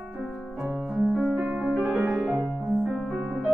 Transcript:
(no speech)